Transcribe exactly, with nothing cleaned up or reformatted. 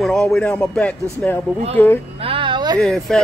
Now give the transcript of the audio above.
Went all the way down my back just now, but we Oh, good. Nah. Yeah, fat.